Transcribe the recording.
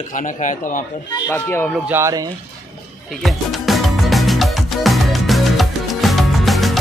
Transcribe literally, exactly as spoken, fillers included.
खाना खाया था वहाँ पर। बाकी अब हम लोग जा रहे हैं, ठीक है।